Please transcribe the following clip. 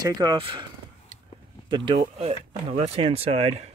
Take off the door on the left-hand side.